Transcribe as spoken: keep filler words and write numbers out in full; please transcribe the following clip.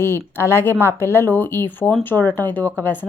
అలాగే మా పిల్లలు ఈ ఫోన్ చూడటం ఇది ఒక వ్యసనం.